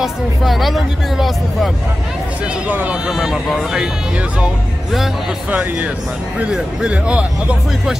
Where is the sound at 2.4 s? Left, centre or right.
Centre.